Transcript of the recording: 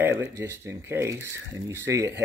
Have it just in case, and you see it.